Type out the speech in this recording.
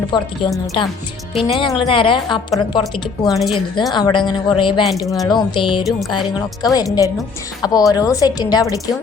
പുറത്തേക്ക് വന്നു കേട്ടോ. പിന്നെ ഞങ്ങൾ നേരെ അപ്പുറം പുറത്തേക്ക് പോവുകയാണ് ചെയ്തത്. അവിടെ അങ്ങനെ കുറേ ബാൻഡ് മേളവും തേരും കാര്യങ്ങളൊക്കെ വരുന്നുണ്ടായിരുന്നു. അപ്പോൾ ഓരോ സെറ്റിന്റെ അവിടേക്കും.